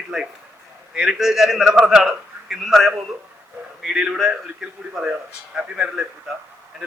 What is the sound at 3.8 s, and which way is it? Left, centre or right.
A man's voice, centre.